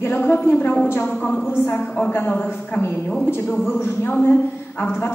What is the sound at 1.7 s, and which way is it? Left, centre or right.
Speech, centre.